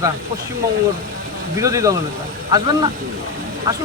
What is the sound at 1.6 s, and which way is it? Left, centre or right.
Speech, centre.